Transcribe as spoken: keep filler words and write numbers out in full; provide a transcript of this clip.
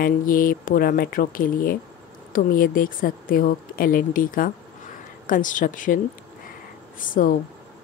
And ये पूरा metro के लिए तुम ये देख सकते हो L N T का कंस्ट्रक्शन। सो।